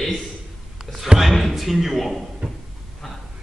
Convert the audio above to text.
Time continuum.